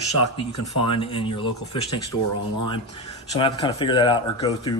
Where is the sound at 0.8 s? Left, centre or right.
Centre.